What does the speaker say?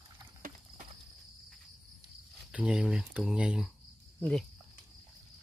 ตัวใหญ่เลย ตัวใหญ่ นี่ดิ